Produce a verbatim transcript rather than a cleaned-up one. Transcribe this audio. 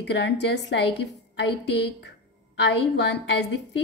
Current, just like if I take I one as the fixed.